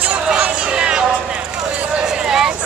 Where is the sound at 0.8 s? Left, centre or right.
Centre.